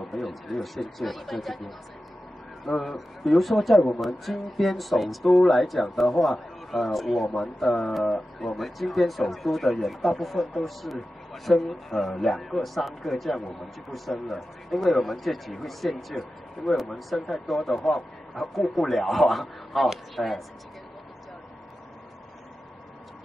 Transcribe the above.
没有限制嘛，在这边。比如说在我们金边首都来讲的话，我们金边首都的人大部分都是生两个、三个这样，我们就不生了，因为我们自己会限制，因为我们生太多的话啊顾不了啊，好，哎。